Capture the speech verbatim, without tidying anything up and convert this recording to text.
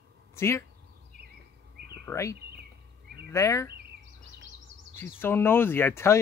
See her? Right there? She's so nosy, I tell you.